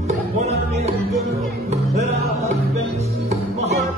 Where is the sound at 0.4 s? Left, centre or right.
Right.